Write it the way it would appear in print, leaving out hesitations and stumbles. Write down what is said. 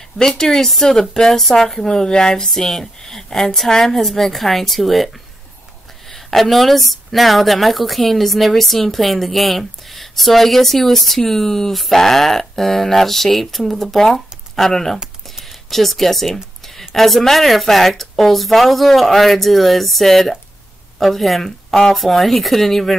Victory is still the best soccer movie I've seen, and time has been kind to it. I've noticed now that Michael Caine is never seen playing the game, so I guess he was too fat and out of shape to move the ball. I don't know. Just guessing. As a matter of fact, Osvaldo Ardiles said of him, awful, and he couldn't even